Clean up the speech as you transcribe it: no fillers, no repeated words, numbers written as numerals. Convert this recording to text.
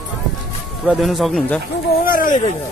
पुरा देख्न सक्नुहुन्छ।